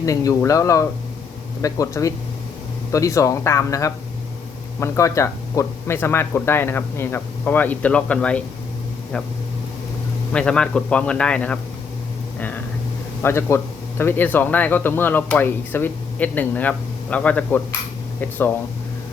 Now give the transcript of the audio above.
1อยู่แล้วเรา จะไปกดสวิตช์ ตัวที่ 2 ตามนะครับ มันก็จะกดไม่สามารถกดได้นะครับนี่ครับ เพราะว่า interlock กันไว้ ครับ ไม่สามารถกดพร้อมกันได้นะครับ เราจะกดสวิตช์ S2 ได้ก็ต่อเมื่อเราปล่อยอีกสวิตช์ S1 นะครับเราก็จะกด S2